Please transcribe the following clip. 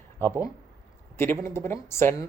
അപ്പം തിരുവനന്തപുരം.